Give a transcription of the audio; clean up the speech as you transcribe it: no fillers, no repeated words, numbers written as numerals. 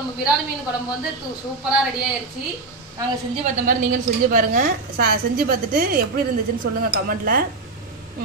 விராலி மீன் குழம்பு வந்து சூப்பராக ரெடி ஆயிடுச்சு. நாங்கள் செஞ்சு பார்த்த மாதிரி நீங்களும் செஞ்சு பாருங்கள். செஞ்சு பார்த்துட்டு எப்படி இருந்துச்சுன்னு சொல்லுங்கள் கமெண்ட்டில்.